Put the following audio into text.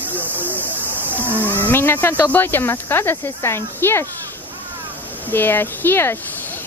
みんなちゃんと覚えてますか？ Das ist ein Hirsch. Der Hirsch.